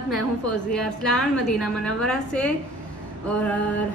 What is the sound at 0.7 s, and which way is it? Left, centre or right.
A woman's voice, centre.